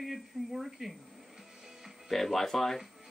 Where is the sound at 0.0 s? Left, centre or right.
Centre.